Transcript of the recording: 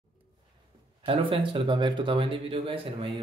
Hello friends, welcome back to the my new video guys and my.